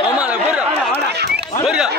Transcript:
ஆமால போடுறா போடுறா.